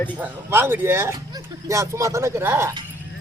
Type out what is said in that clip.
வாங்கடியே, ஏன் சும்மா தானே இருக்கிற?